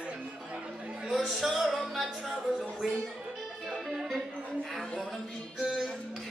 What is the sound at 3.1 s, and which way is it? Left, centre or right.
Music, centre.